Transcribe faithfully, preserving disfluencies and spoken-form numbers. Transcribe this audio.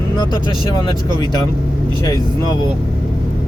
No to cześć, siemaneczko, witam. Dzisiaj znowu.